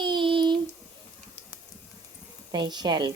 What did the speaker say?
Special.